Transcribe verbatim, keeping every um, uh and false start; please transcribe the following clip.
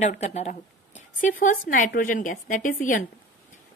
Out करणार आहोत. See, first nitrogen gas, that is N two.